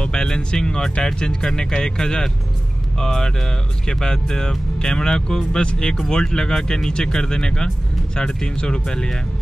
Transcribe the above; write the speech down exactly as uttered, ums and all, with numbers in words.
Balancing और tyre change करने का एक हज़ार, और उसके बाद कैमरा को बस एक वोल्ट लगा के नीचे कर देने का साढ़े तीन सौ रुपये लिया है।